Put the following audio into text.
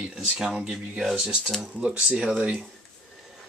Just kind of give you guys just to look, see how they